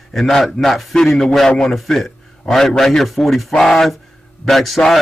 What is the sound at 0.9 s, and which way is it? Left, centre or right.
A man's voice, centre.